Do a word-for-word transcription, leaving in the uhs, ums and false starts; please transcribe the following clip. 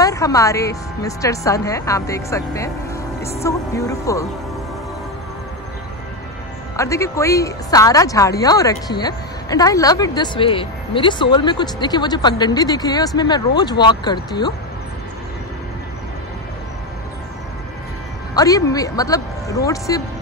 पर हमारे मिस्टर सन है, आप देख सकते हैं। It's so beautiful. और देखिए कोई सारा झाड़ियाँ हो रखी हैं and I love it this way. मेरी सोल में कुछ देखिए, वो जो पगडंडी दिख रही है उसमें मैं रोज वॉक करती हूँ। और ये मतलब रोड से।